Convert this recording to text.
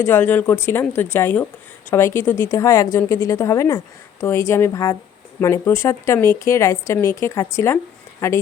জল জল করছিলাম। তো যাই হোক, সবাইকেই তো দিতে হয়, একজনকে দিলে তো হবে না। তো এই যে আমি ভাত মানে প্রসাদটা মেখে, রাইসটা মেখে খাচ্ছিলাম। আর এই।